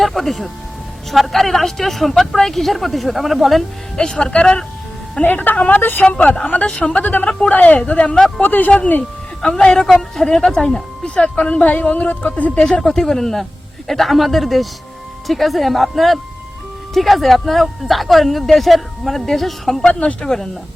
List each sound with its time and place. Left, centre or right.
0.0 s speech: centre
3.9 s speech: centre
5.2 s a woman's voice: left
5.8 s speech: left
6.1 s a woman's voice: left
7.3 s speech: left
7.5 s a woman's voice: left
8.4 s a woman's voice: left
9.4 s speech: centre
11.0 s speech: left
12.8 s speech: centre
19.9 s speech: left
20.2 s speech: centre